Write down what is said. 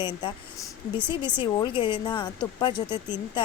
ಅಂತ. ಬಿಸಿ ಬಿಸಿ ಹೋಳಿಗೆನ ತುಪ್ಪ ಜೊತೆ ತಿಂತಾ.